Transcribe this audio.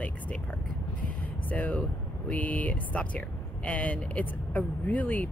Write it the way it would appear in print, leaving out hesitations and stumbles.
Lake State Park. So we stopped here, and it's a really